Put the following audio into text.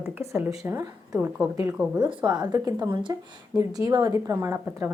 ಅದಕ್ಕೆ ಸೊಲ್ಯೂಷನ್ ತಿಳ್ಕೊಬೋದು. ಸೊ ಅದಕ್ಕಿಂತ ಮುಂಚೆ ನೀವು ಜೀವಾವಧಿ ಪ್ರಮಾಣ ಪತ್ರವನ್ನು.